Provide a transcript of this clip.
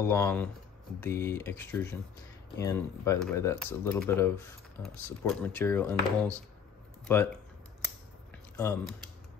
Along the extrusion. And by the way, that's a little bit of support material in the holes, but